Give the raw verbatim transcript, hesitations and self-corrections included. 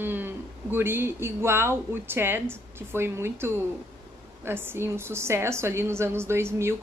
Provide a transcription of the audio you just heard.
Guri igual o Chad, que foi muito, assim, um sucesso ali nos anos dois mil.